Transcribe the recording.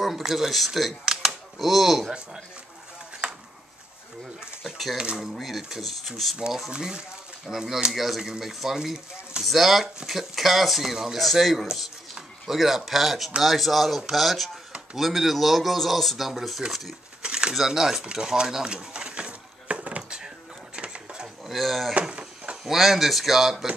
Because I stink. Ooh. That's nice. Who is it? I can't even read it because it's too small for me. And I know you guys are going to make fun of me. Zach Kassian on the Sabres. Look at that patch. Nice auto patch. Limited logos, also number to 50. These are nice, but they're high number. Yeah. Landis got, but